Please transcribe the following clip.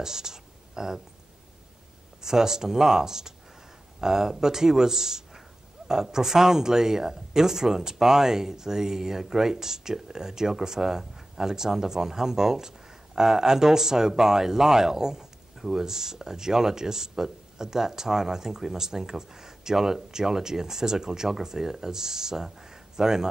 First and last. But he was profoundly influenced by the great geographer Alexander von Humboldt, and also by Lyell, who was a geologist, but at that time I think we must think of geology and physical geography as very much.